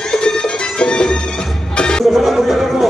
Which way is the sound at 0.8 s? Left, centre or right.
Left.